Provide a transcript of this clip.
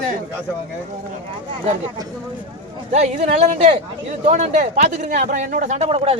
இது நல்ல நண்டு, இது தோணண்டு, பாத்துக்கிறீங்க. அப்புறம் என்னோட சண்டை போடக்கூடாது.